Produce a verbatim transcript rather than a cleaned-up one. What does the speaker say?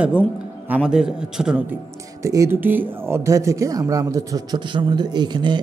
এবং আমাদের ছোট নদী। তো এই দুটি অধ্যায় থেকে আমরা আমাদের ছোট সোনামণিদের এইখানে।